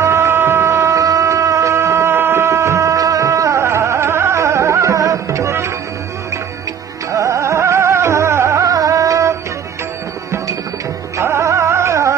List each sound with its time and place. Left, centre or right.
0.0 s music: right
7.1 s music: right
8.6 s music: right
11.1 s music: right